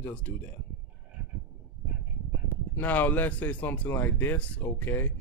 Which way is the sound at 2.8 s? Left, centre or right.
Left.